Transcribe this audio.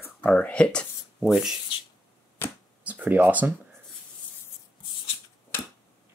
our hit, which is pretty awesome.